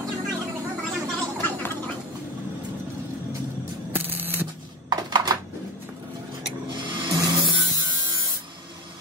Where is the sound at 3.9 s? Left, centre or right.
Right.